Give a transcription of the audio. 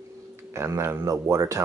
And then the water